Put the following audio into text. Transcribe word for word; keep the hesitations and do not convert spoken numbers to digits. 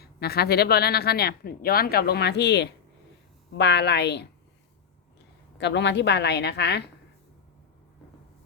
นะคะ เสร็จเรียบร้อยแล้วนะคะ เนี่ย ย้อนกลับลงมาที่ บาไหล กลับลงมาที่บาไหลนะคะ